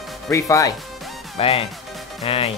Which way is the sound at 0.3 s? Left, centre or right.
Centre.